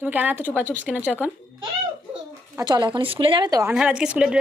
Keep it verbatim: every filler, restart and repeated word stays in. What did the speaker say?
তুমি কেন এত চুপাচুপস কিনেছো এখন? আর চলো, এখন স্কুলে যাবে তো? আনহার আজকে স্কুলের।